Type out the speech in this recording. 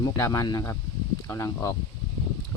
มุกดามันนะครับกำลังออก